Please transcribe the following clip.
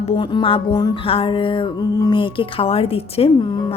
মা বোন আর মেয়েকে খাবার দিচ্ছে।